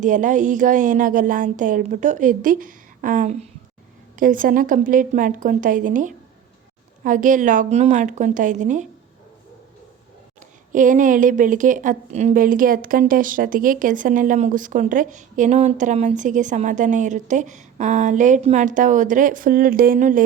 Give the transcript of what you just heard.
ಇದೆಯಲ್ಲ, ಈಗ ಏನಾಗಲ್ಲ ಅಂತ ಹೇಳ್ಬಿಟ್ಟು ಎದ್ದು ಕೆಲಸನ ಕಂಪ್ಲೀಟ್ ಮಾಡ್ಕೊತಾ ಇದ್ದೀನಿ. ಹಾಗೆ ಲಾಗ್ನೂ ಮಾಡ್ಕೊತಾ ಇದ್ದೀನಿ. ಏನೇ ಹೇಳಿ ಬೆಳಿಗ್ಗೆ 10 ಗಂಟೆ ಅಷ್ಟೊತ್ತಿಗೆ ಕೆಲಸನೆಲ್ಲ ಮುಗಿಸ್ಕೊಂಡ್ರೆ ಏನೋ ಒಂಥರ ಮನಸ್ಸಿಗೆ ಸಮಾಧಾನ ಇರುತ್ತೆ. ಲೇಟ್ ಮಾಡ್ತಾ ಹೋದರೆ ಫುಲ್ ಡೇನು.